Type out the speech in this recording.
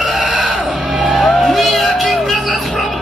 We are King Brothers from.